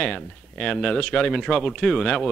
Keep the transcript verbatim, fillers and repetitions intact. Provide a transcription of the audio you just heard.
And uh, this got him in trouble too, and that was.